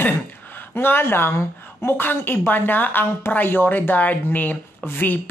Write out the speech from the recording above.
Nga lang, mukhang iba na ang prioridad ni VP.